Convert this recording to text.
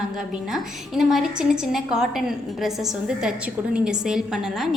அப்படின்னா இந்த மாதிரி சின்ன சின்ன காட்டன் ட்ரெஸ்ஸஸ் வந்து தச்சு கூட நீங்கள் சேல் பண்ணலாம்.